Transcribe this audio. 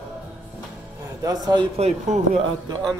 That's how you play pool here at the.